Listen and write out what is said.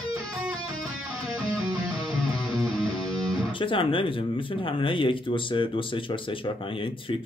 چه تمرینایی می‌تونیم؟ می‌تونیم تمرینای 1 2 3 2 3 4 3 4 5، یعنی.